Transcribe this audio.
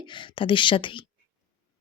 তাদের সাথেই।